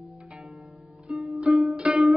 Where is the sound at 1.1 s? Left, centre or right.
Centre.